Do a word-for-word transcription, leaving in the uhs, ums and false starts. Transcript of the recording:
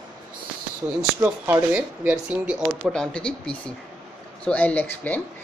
So instead of hardware, we are seeing the output onto the P C. So I'll explain.